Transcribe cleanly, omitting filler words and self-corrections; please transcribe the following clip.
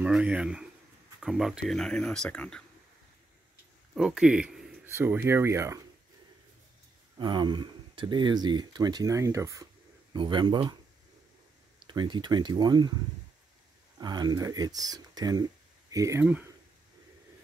Here and come back to you in a second. Okay, so here we are. Today is the 29th of November 2021, and it's 10 a.m.